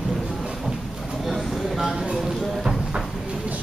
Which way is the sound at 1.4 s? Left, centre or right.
Centre.